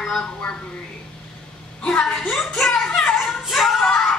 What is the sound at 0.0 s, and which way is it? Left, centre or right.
Speech, centre.